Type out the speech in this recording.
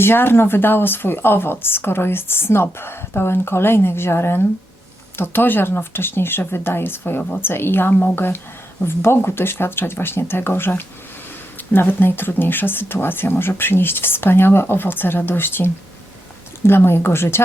Ziarno wydało swój owoc, skoro jest snop pełen kolejnych ziaren, to to ziarno wcześniejsze wydaje swoje owoce i ja mogę w Bogu doświadczać właśnie tego, że nawet najtrudniejsza sytuacja może przynieść wspaniałe owoce radości dla mojego życia.